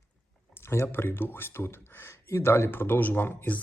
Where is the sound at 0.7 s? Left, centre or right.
Left.